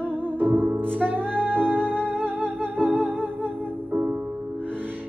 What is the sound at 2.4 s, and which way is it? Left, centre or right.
Humming, right.